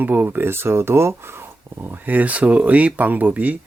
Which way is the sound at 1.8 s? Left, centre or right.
Right.